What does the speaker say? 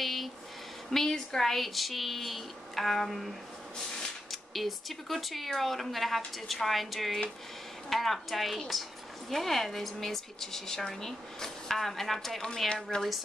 Mia's great. She is typical 2-year-old. I'm going to have to try and do an update. Yeah, there's Mia's picture she's showing you. An update on Mia really